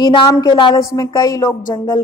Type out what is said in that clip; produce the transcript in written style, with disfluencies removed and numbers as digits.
इनाम के लालच में कई लोग जंगल।